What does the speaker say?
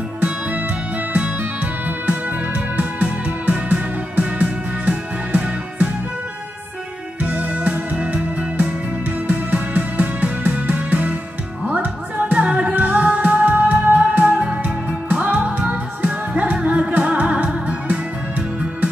어쩌다가 어쩌다가.